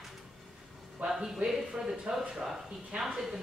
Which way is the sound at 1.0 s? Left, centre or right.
Centre.